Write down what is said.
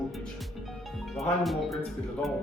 Піч. В загальному, в принципі, для дому.